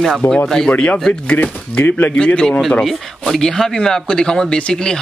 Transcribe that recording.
बहुत ही बढ़िया, with grip, grip लगी हुई है दोनों तरफ। और यहाँ भी मैं आपको दिखाऊंगा बेसिकली।